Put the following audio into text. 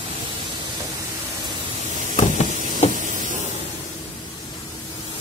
(no speech)